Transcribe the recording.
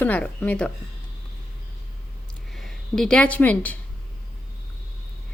మీతో. డిటాచ్మెంట్.